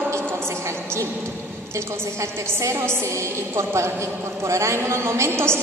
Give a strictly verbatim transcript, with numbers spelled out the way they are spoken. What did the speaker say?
Y concejal quinto. El concejal tercero se incorporará en unos momentos.